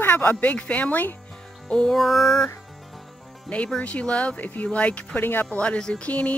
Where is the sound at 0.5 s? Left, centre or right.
Left.